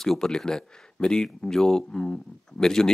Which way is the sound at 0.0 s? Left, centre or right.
Centre.